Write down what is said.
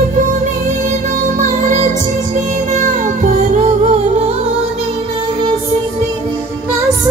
నేను మరచితిన పరుగులోని నలసితి.